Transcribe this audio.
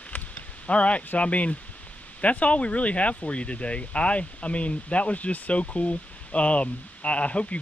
All right, so I mean, that's all we really have for you today. I mean, that was just so cool. I hope you